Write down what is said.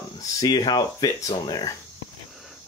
See how it fits on there.